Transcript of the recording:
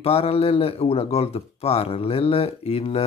Parallel, una Gold Parallel in